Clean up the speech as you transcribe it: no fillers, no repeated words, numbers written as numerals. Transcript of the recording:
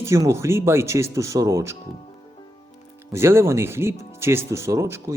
Йому хліба й чисту сорочку. Взяли вони хліб, чисту сорочку.